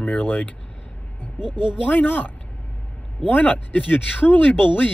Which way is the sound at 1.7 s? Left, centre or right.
Left.